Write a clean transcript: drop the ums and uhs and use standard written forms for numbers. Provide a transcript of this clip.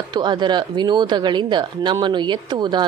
ಮತ್ತು ಅದರ ವಿನೋದಗಳಿಂದ ನಮ್ಮನ್ನು ಎತ್ತುವುದಾದರೂ.